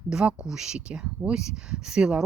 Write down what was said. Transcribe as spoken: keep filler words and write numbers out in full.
Два кущики. Ось сила.